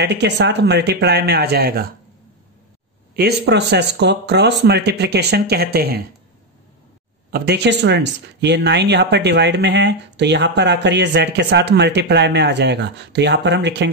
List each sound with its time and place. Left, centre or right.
0.0 s speech: right
3.2 s speech: right
7.2 s speech: right